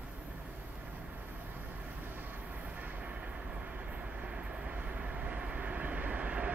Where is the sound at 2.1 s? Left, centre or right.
Right.